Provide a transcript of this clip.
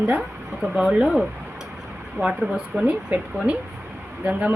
ఒక బౌల్లో వాటర్ పోసుకొని పెట్టుకొని గంగమ్మ.